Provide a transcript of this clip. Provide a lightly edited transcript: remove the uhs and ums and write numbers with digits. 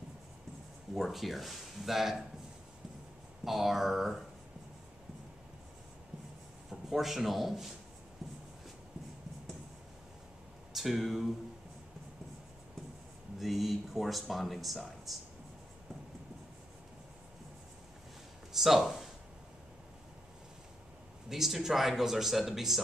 work here, that are proportional to the corresponding sides. So these two triangles are said to be similar.